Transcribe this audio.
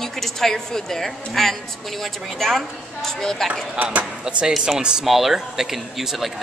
You could just tie your food there, and when you want to bring it down, just reel it back in. Let's say someone's smaller, they can use it like